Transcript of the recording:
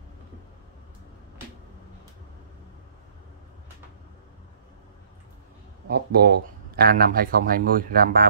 Oppo A5 2020, RAM 3.